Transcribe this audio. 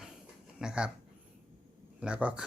นะครับ แล้วก็